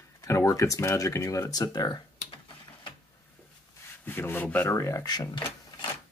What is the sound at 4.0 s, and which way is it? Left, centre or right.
Speech, left.